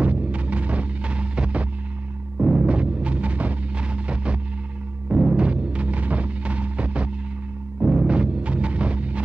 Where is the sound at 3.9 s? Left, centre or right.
Right.